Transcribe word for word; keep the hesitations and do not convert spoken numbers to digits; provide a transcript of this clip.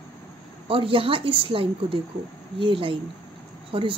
और यहाँ इस लाइन को देखो, ये लाइन।